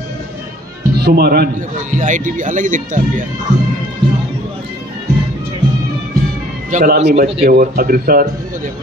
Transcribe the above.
Suma Rani. ITV अलग ही दिखता है भैया। सलामी मंच की ओर अग्रसर।